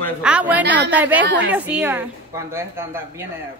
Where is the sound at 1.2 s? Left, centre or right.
Right.